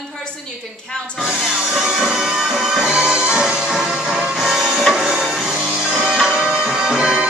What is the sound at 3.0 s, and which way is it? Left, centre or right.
Music, centre.